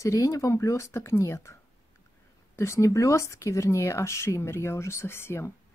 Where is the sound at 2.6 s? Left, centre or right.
Left.